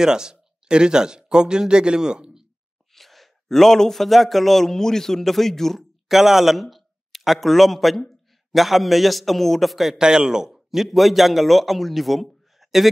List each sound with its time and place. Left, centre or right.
0.0 s speech: centre
2.9 s a man's voice: centre